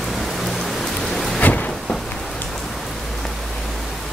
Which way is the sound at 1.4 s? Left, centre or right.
Left.